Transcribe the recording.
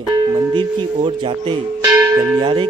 मंदिर की ओर जाते गलियारे।